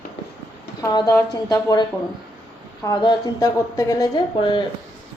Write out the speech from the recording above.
খাওয়া দাওয়ার চিন্তা পরে করুন। খাওয়া দাওয়ার চিন্তা করতে গেলে যে পরে।